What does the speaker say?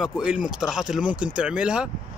وإيه المقترحات اللي ممكن تعملها.